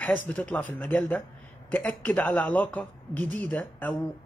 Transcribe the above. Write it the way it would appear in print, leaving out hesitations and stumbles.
أبحاث بتطلع في المجال ده تأكد على علاقة جديدة أو.